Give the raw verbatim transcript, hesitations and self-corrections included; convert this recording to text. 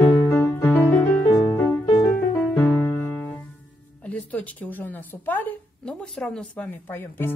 Листочки уже у нас упали, но мы все равно с вами поем песню.